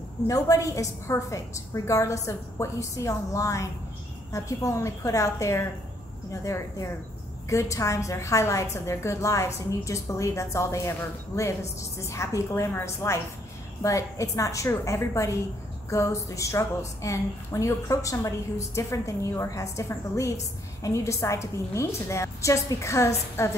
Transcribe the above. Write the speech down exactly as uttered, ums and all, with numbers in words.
Nobody is perfect, regardless of what you see online. Uh, people only put out their, you know, their, their good times, their highlights of their good lives, and you just believe that's all they ever live is just this happy, glamorous life. But it's not true. Everybody goes through struggles, and when you approach somebody who's different than you or has different beliefs, and you decide to be mean to them just because of